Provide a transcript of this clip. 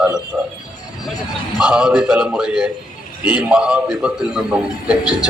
കാലത്ത് ഭാവി തലമുറയെ ഈ മഹാവിപത്തിൽ നിന്നും രക്ഷിച്ച.